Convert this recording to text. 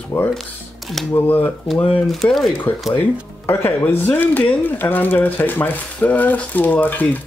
Works. You will learn very quickly. Okay, we're zoomed in and I'm going to take my first lucky